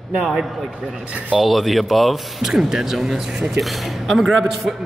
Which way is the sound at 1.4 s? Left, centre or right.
Centre.